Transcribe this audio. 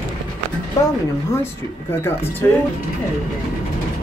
Birmingham High Street. Got to. Clothing.